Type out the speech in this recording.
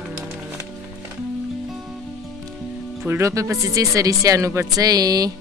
Full रोपेपछि चाहिँ यसरी स्याहार्नुपर्छ है।